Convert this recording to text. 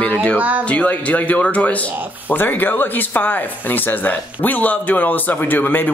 Me to do. Do you like the older toys? Yes. Well, there you go. Look, he's 5, and he says that. We love doing all the stuff we do, but maybe